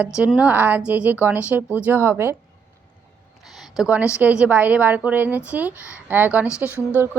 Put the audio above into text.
তার জন্য আজ এই যে গণেশের পুজো হবে। তো গণেশকে এই যে বাইরে বার করে এনেছি, গণেশকে সুন্দর করে।